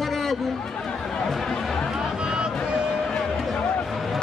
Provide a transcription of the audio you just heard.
Agwụ.